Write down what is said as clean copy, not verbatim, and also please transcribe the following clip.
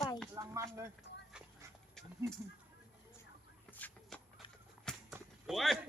กำลังมันเลย โอ้ย